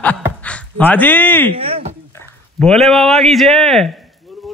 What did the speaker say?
हाँ जी, भोले बाबा की जय।